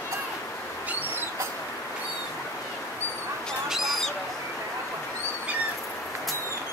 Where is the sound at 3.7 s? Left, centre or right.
Centre.